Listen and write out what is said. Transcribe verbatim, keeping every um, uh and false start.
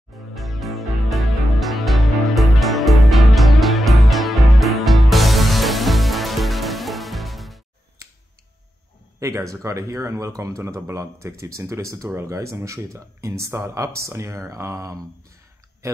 Hey guys, Ricardo here and welcome to another blog tech tips. In today's tutorial, guys, I'm going to show you to install apps on your um,